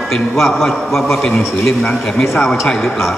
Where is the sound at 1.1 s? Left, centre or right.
Centre.